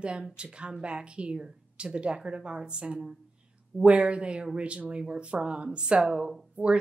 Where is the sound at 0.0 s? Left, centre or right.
Right.